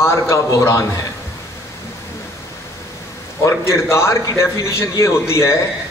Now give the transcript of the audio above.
का बोहरान है। और किरदार की डेफिनेशन ये होती है।